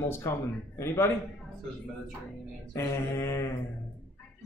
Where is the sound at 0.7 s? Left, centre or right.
Left.